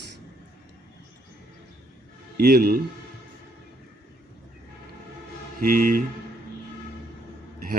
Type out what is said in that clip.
Ill he.